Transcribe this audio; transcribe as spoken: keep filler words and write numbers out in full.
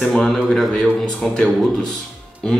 Semana eu gravei alguns conteúdos. Um